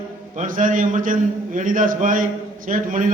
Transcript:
ભણસારી Amarchand વેણીદાસભાઈ, Sheth Manilal.